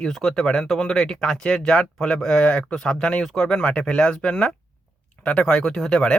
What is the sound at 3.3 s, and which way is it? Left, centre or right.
Speech, centre.